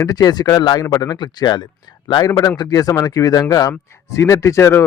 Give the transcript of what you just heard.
Enter చేసి ఇక్కడ login button click చేయాలి. Login button click చేస్తే మనకి ఈ విధంగా సీనియర్ టీచర్.